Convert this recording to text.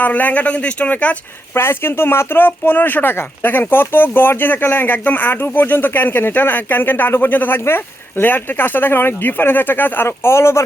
আর লেহেঙ্গাটাও কিন্তু স্টোনের কাজ। প্রাইস কিন্তু মাত্র 1500 টাকা। দেখেন কত গর্জিয়াস একটা লেহেঙ্গা, একদম আঁটু পর্যন্ত can can, এটা ক্যান ক্যানটা আঁটু পর্যন্ত থাকবে। লেয়ারটার কাজটা দেখেন অনেক ডিফারেন্স একটা কাজ, আর অল ওভার।